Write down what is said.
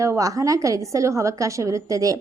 ವಾಹನ ಖರೀದಿಸಲು ಅವಕಾಶವಿರುತ್ತದೆ.